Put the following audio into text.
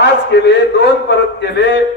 5 केले, 2 परत केले.